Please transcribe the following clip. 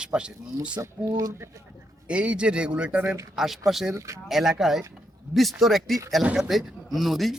আশপাশের মুছাপুর এই যে রেগুলেটরের আশপাশের এলাকায় বিস্তর একটি এলাকাতে নদী।